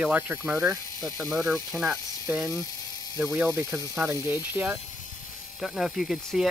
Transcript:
Electric motor, but the motor cannot spin the wheel because it's not engaged yet. Don't know if you could see it.